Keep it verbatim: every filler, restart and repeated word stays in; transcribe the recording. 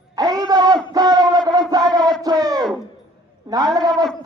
ఐదవ స్థానంలో కొనసాగవచ్చు. నాలుగవ.